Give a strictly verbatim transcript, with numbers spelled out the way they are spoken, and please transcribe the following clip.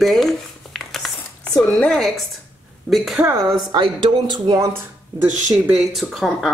So next, because I don't want the shibe to come out.